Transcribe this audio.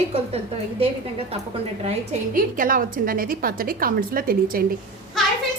కొలతలతో ఇదే విధంగా తప్పకుండా ట్రై చేయండి. ఎలా వచ్చిందనేది పచ్చడి కామెంట్స్లో తెలియచేయండి. Hi friends.